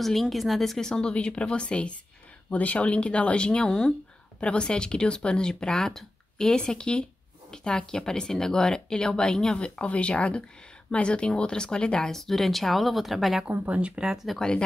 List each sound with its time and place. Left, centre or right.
0.0 s speech: centre
13.7 s speech: right
14.0 s speech: centre